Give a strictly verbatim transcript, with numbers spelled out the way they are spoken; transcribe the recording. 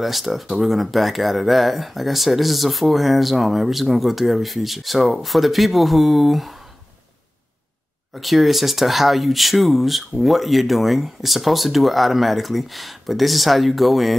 That stuff. So we're gonna back out of that. Like I said, this is a full hands-on, man. We're just gonna go through every feature. So for the people who are curious as to how you choose what you're doing, it's supposed to do it automatically, but this is how you go in.